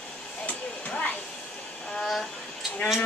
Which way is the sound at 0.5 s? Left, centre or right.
Left.